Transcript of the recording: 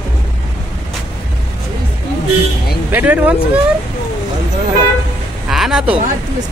Wait, wait, once more. आना तो।